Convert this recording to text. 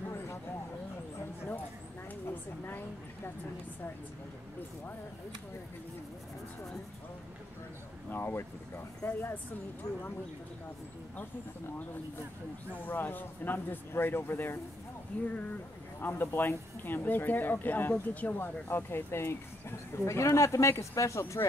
No, 9, they said 9, that's when it starts. There's water, ice water, I can give you ice water. No, I'll wait for the coffee. Yeah, so me too. I'm waiting for the coffee too. I'll take some water when you get a chance. No rush. And I'm just right over there. You're I'm the blank canvas right right there? there. Okay, I'll go get you water. Okay, thanks. But you don't have to make a special trip.